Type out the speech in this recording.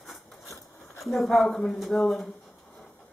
No power coming in the building.